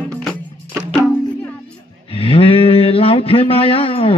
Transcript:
हे लाउँथे माया।